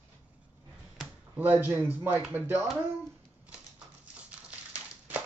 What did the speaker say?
Legends, Mike Modano.